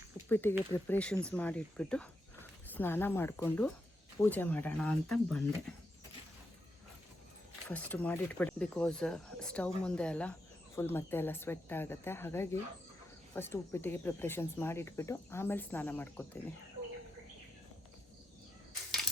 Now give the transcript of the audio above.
ಉಪ್ಪಿಟ್ಟಿಗೆ preparations ಮಾಡಿಟ್ಬಿಟ್ಟು ಸ್ನಾನ ಮಾಡಿಕೊಂಡು ಪೂಜೆ ಮಾಡೋಣ ಅಂತ ಬಂದೆ. ಫಸ್ಟು ಮಾಡಿಟ್ಬಿಟ್ಟು, because stove ಮುಂದೆ ಎಲ್ಲ ಫುಲ್ ಮತ್ತೆ ಎಲ್ಲ ಸ್ವೆಟ್ ಆಗುತ್ತೆ. ಹಾಗಾಗಿ ಫಸ್ಟು ಉಪ್ಪಿಟ್ಟಿಗೆ ಪ್ರಿಪ್ರೇಷನ್ಸ್ ಮಾಡಿಟ್ಬಿಟ್ಟು ಆಮೇಲೆ ಸ್ನಾನ ಮಾಡ್ಕೋತೀನಿ.